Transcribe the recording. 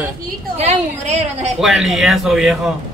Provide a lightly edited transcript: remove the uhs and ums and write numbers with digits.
Gran mugrero, no sé. Huele eso, viejo.